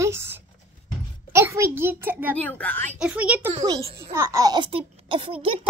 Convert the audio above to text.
If we get the new guy, if we get the police, if we get the